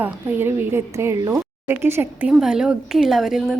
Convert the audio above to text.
അപ്പോൾ ഈ ഒരു വീഡിയോ ഇത്രയേ ഉള്ളൂ. ഇതൊക്കെ ശക്തിയും ബലവും ഒക്കെ ഉള്ളവരിൽ നിന്ന്.